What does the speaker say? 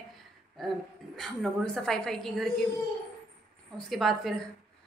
हम लोगों ने सफाई वफाई की घर की। उसके बाद फिर।